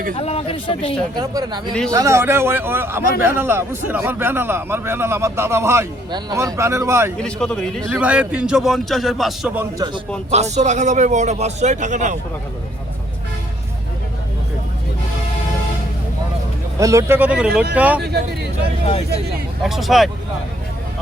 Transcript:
ইলিশ। না না, ওটা আমার ব্যানালা, বুঝছেন? আমার ব্যানালা, আমার ব্যানালা, আমার দাদা ভাই, আমার প্রাণের ভাই। ইলিশ কত করে ইলিশ? ইলিশ ভাই 350 আর 550। 500 রাখা যাবে বড়টা, 500 টাকা নাও। ভাই লোডটা কত করে? লোডটা 160।